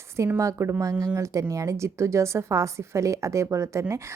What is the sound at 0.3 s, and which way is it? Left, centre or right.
A woman's voice, right.